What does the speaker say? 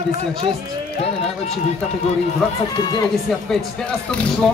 96, ten je najlepší v kategórii 23,95. Teraz to vyšlo.